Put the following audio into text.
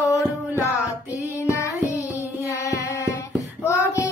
रुलाती नहीं है। वो।